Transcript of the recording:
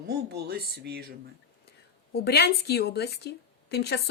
Були свіжими. У Брянській області тимчасово.